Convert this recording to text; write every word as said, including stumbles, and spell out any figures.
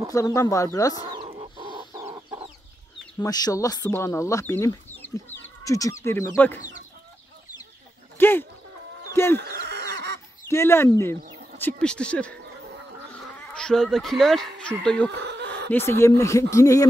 Kabuklarından var biraz. Maşallah subhanallah benim cücüklerime bak. Gel. Gel. Gel annem. Çıkmış dışarı. Şuradakiler şurada yok. Neyse yemle, yine yem.